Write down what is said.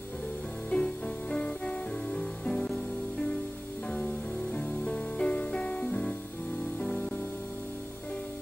(no speech)